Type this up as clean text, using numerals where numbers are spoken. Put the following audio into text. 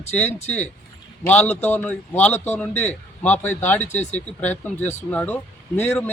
చేయించి వాళ్ళతో నుండి మాపై దాడి చేసేకి ప్రయత్నం చేస్తున్నాడు. మీరు.